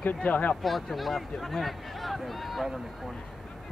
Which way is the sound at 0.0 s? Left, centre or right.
Left.